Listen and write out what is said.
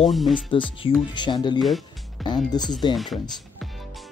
Won't miss this huge chandelier, and this is the entrance.